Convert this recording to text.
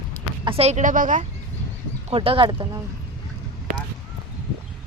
असं इकडे बघा, फोटो काढतो ना.